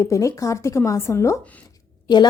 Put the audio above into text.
అయిపోయినాయి. కార్తీక మాసంలో ఎలా